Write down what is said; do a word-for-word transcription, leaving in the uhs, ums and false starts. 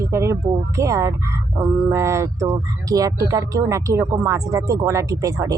টেকারের বউকে আর তো কেয়ারটেকারকেও নাকি এরকম মাঝরাতে গলা টিপে ধরে।